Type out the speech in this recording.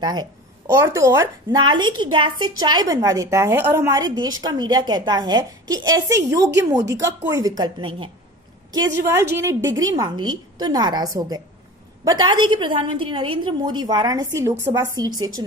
है और तो और नाले की गैस से चाय बनवा देता है और हमारे देश का मीडिया कहता है कि ऐसे योग्य मोदी का कोई विकल्प नहीं है। केजरीवाल जी ने डिग्री मांग ली तो नाराज हो गए। बता दें कि प्रधानमंत्री नरेंद्र मोदी वाराणसी लोकसभा सीट से चुनाव।